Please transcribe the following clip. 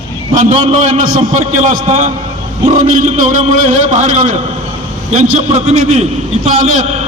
बांधवांनो, यांना संपर्क केला असता पूर्वनियोजित दौऱ्यामुळे हे बाहेरगावी आहेत. यांचे प्रतिनिधी इथं आलेत.